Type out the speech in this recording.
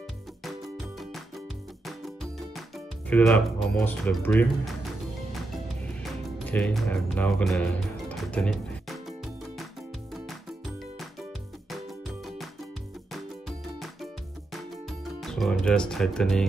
Fill it up almost to the brim. Okay, I'm now gonna tighten it. So I'm just tightening.